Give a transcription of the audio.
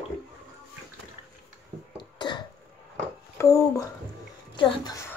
Boom. Got the